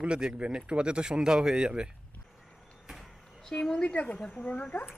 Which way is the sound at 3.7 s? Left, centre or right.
Centre.